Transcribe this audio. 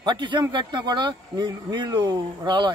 పట్టిసీమ కట్టినా కూడా నీళ్లు రాలా.